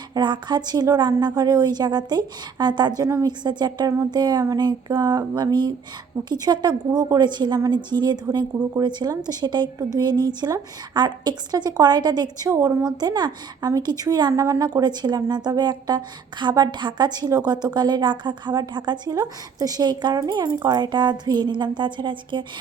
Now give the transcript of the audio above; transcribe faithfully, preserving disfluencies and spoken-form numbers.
রাখা ছিল রান্নাঘরে ওই জায়গাতেই, তার জন্য মিক্সার জারটার মধ্যে মানে আমি কিছু একটা গুঁড়ো করেছিলাম, মানে জিরে ধনে গুঁড়ো করেছিলাম, তো সেটা একটু ধুয়ে নিয়েছিলাম। আর এক্সট্রা যে কড়াইটা দেখছো ওর মধ্যে না আমি কিছুই রান্নাবান্না করেছিলাম না, তবে একটা খাবার ঢাকা ছিল, গতকালের রাখা খাবার ঢাকা ছিল, তো সেই কারণেই আমি কড়াইটা ধুয়ে নিলাম। তাছাড়া আজকে।